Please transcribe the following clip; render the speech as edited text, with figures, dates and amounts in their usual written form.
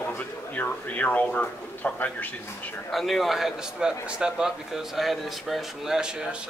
A little bit a year older. Talk about your season this year. I knew I had to step up because I had the experience from last year.